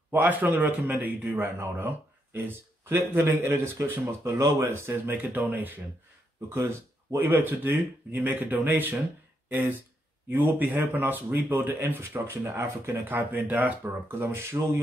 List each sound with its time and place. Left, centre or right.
0.1 s a man's voice: right
6.5 s a man's voice: right
10.3 s a man's voice: right